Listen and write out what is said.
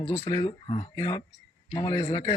చూస్తలేదు. ఈయన మమ్మల్ని లెక్క.